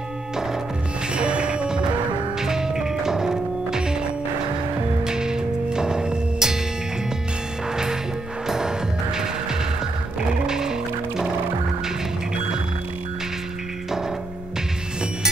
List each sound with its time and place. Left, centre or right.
1.1 s music: right
2.4 s music: centre
5.0 s music: centre
7.7 s music: centre